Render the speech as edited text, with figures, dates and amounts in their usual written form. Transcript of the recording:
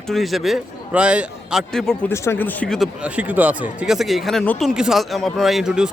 Factory হিসেবে প্রায় 8টির উপর প্রতিষ্ঠান কিন্তু স্বীকৃত আছে, ঠিক আছে কি? এখানে নতুন কিছু আপনারা ইন্ট্রোডিউস।